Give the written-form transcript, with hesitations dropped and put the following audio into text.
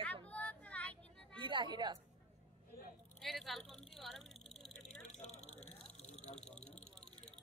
হীরা হীরা।